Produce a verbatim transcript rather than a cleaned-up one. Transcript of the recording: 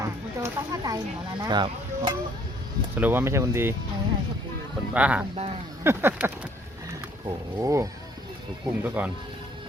คุณโจต้องเข้าใจหนูแล้วนะ ครับ สรุปว่าไม่ใช่คนดี ไม่ใช่คนดี คนบ้า คนบ้า โอ้โหดูกุ้งซะก่อน